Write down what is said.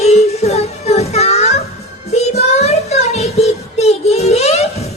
এই সত্যতা বিবর্তনে টিকতে গেলে।